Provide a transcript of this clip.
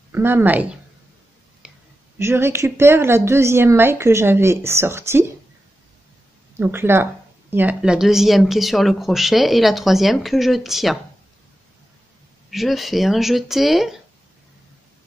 Ma maille. Je récupère la deuxième maille que j'avais sortie. Donc là, il y a la deuxième qui est sur le crochet et la troisième que je tiens. Je fais un jeté.